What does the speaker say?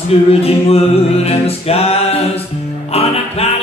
Discouraging word and the skies are not cloudy.